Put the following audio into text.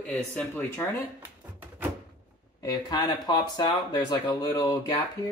Is simply turn it. It kind of pops out. There's like a little gap here.